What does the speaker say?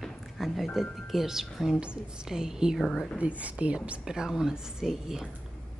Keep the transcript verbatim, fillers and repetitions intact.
I know that the guest rooms that stay here are up these steps, but I want to see.